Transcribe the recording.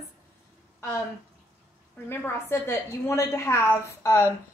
Remember I said that you wanted to have